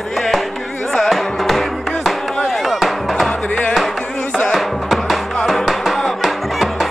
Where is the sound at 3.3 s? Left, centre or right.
Left.